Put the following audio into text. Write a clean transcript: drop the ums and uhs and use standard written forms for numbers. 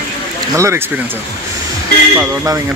നല്ലൊരു എക്സ്പീരിയൻസ് ആണ്. അപ്പോൾ അതുകൊണ്ടാണ് ഇങ്ങനെ.